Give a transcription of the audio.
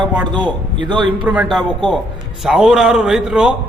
ಆಗಬಾರ್ದು, ಇದು ಇಂಪ್ರೂವ್ಮೆಂಟ್ ಆಗಬೇಕು. ಸಾವಿರಾರು ರೈತರು.